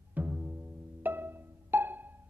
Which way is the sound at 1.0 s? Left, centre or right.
Right.